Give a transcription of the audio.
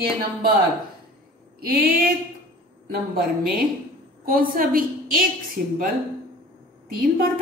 Number, एक number में कौन सा भी एक सिंबल 3 बार।